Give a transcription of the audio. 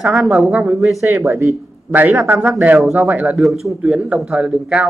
Sao HM vuông góc với BC? Bởi vì đáy là tam giác đều, do vậy là đường trung tuyến đồng thời là đường cao.